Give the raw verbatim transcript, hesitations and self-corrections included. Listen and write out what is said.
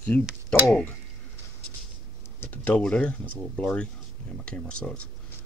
You dog. Got the double there. That's a little blurry. Yeah, my camera sucks.